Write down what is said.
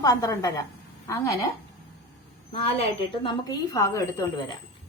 12.5. അങ്ങനെ നാലായിട്ടിട്ട് നമുക്ക് ഈ ഭാഗം എടുത്തുകൊണ്ട് വരാം.